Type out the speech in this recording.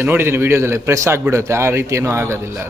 ನೋಡಿದ್ದೀನಿ ವಿಡಿಯೋದಲ್ಲಿ ಪ್ರೆಸ್ ಆಗಿಬಿಡುತ್ತೆ, ಆ ರೀತಿ ಏನೂ ಆಗೋದಿಲ್ಲ.